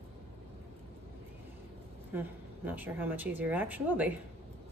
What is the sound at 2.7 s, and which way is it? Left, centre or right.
Speech, centre.